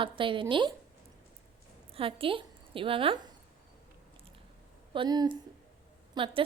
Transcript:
ಹಾಕ್ತಾಯಿದ್ದೀನಿ. ಹಾಕಿ ಇವಾಗ ಒಂದು ಮತ್ತೆ.